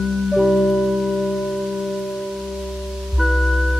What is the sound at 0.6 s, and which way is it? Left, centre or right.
Music, centre.